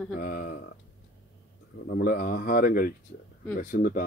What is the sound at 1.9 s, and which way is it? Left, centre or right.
Speech, left.